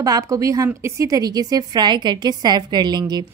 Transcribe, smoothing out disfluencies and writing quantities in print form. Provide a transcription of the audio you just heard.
कबाब को भी हम इसी तरीके से फ्राई करके सर्व कर लेंगे।